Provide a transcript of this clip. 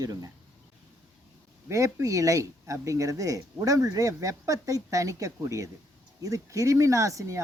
வேப்பு இலை அப்படிங்கிறது உடம்புடைய வெப்பத்தை தணிக்கக்கூடியது. இது கிருமி நாசினியாக.